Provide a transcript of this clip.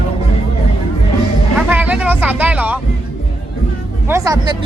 ฮักแพงเล่นโทรศัพท์ได้เหรอ โทรศัพท์เน็ต